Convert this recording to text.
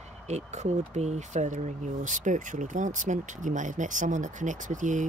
It could be furthering your spiritual advancement. You may have met someone that connects with you.